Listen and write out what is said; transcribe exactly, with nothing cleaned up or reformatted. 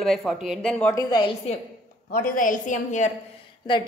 By forty-eight. Then what is the L C M? What is the L C M here? That